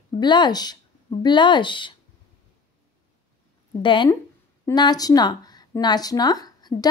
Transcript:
Blush, blush. Then Nachna, Nachna.